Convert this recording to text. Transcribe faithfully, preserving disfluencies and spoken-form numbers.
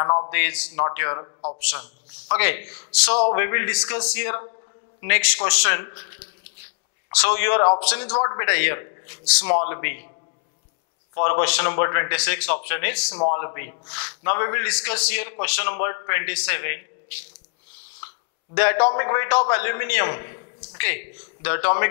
None of these not your option. Okay, so we will discuss here next question. So your option is what beta here? Small b. For question number twenty-six, option is small b. Now we will discuss here question number twenty-seven. The atomic weight of aluminium. Okay, the atomic